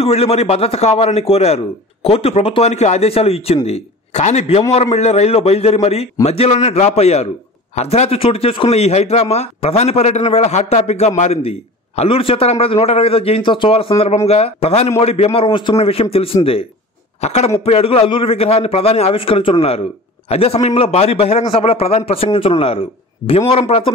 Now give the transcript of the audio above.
వెళ్లి మరీ భద్రత కావాలని కోరారు. కోర్టు ప్రభుత్వానికి ఆదేశాలు ఇచ్చింది. కానీ భీమవరం వెళ్లే రైల్లో బయలుదేరి మరీ మధ్యలోనే డ్రాప్ అయ్యారు. అర్ధరాత్రి చోటు చేసుకున్న ఈ హైడ్రామా ప్రధాని పర్యటన వేళ హాట్ టాపిక్ గా మారింది. అల్లూరి సీతారామరాజు 165వ జయంత్యోత్సవాల సందర్భంగా ప్రధాని మోడీ భీమవరం వస్తున్న విషయం తెలిసిందే. అక్కడ 30 అడుగుల అల్లూరి విగ్రహాన్ని ప్రధాని ఆవిష్కరించనున్నారు. అదే సమయంలో భారీ బహిరంగ సభలో ప్రధాని ప్రసంగించనున్నారు. భీమవరం ప్రాంతం.